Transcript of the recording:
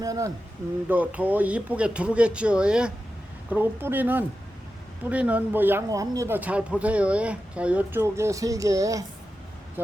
더 이쁘게 두르겠죠. 예. 그리고 뿌리는 뭐 양호합니다. 잘 보세요. 예. 자, 요쪽에 3개. 자,